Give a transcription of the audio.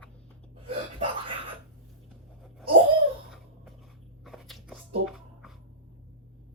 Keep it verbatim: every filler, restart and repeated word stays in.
오! 스톱.